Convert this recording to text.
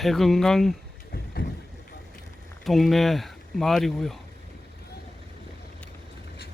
해금강 동네 마을이고요.